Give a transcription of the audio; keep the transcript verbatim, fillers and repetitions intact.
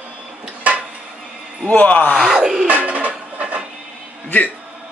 우와. 이게.